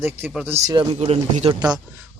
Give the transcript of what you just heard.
দেখতেই পাচ্ছেন ceramic wooden ভিতরটা।